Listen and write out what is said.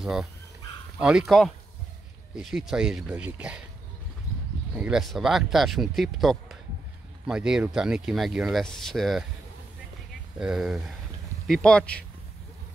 A Alika, és Ica és Bözsike. Még lesz a vágtásunk, tip-top, majd délután Niki megjön, lesz pipacs.